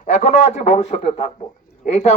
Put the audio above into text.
এখনো আছি, ভবিষ্যতে থাকবো। এইটা।